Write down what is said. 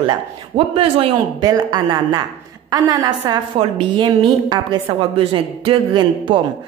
La. W ap bezwen yon bèl anana. Anana sa fò l byen mi, aprè sa w ap bezwen 2 grenn pòm.